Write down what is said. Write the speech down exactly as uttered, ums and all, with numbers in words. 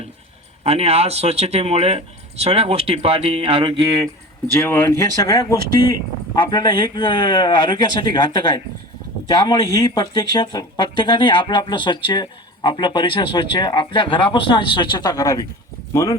आणि आज स्वच्छतेमुळे सगळ्या गोष्टी, पाणी, आरोग्य, जेवण, हे सगळ्या गोष्टी आपल्याला एक अ, आरोग्यासाठी घातक आहेत. त्यामुळे ही प्रत्यक्षात प्रत्येकाने आपलं आपलं स्वच्छ, आपला परिसर स्वच्छ, आपल्या घरापासून आज स्वच्छता करावी म्हणून.